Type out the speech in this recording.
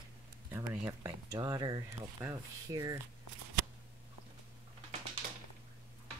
Now I'm going to have my daughter help out here.